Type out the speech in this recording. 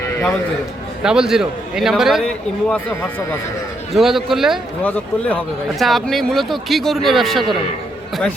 00। 00। এই নাম্বারে ইমো আছে, হোয়াটসঅ্যাপ আছে। যোগাযোগ করলে? যোগাযোগ করলে হবে ভাই। আচ্ছা, আপনি মূলত কি গরু নিয়ে ব্যবসা করেন? ভাই।